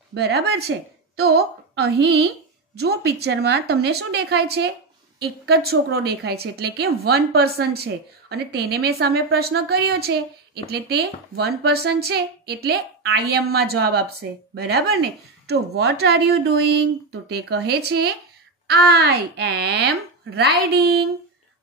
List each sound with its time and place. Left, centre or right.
0.1 s a woman's voice: right